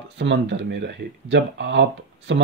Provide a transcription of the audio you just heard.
समंदर में रहे। जब आप